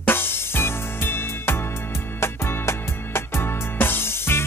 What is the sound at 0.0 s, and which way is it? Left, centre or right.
Music, left.